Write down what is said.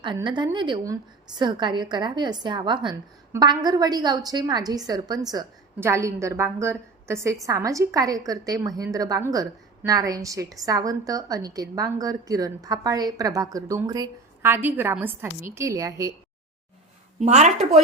अन्नधान्य देऊन सहकार्य करावे असे आवाहन बांगरवाडी गावचे माजी सरपंच जालिंदर बांगर तसेच सामाजिक कार्यकर्ते महेंद्र बांगर, नारायण शेठ सावंत, अनिकेत बांगर, किरण फापाळे, प्रभाकर डोंगरे आदी ग्रामस्थांनी केले आहे. महाराष्ट्र.